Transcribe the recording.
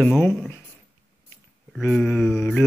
Le